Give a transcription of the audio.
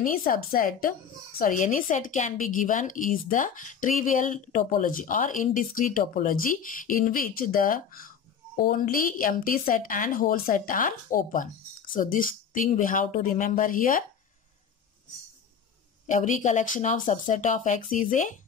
Any set can be given is the trivial topology or indiscrete topology in which the only empty set and whole set are open. So this thing we have to remember here. Every collection of subset of X is a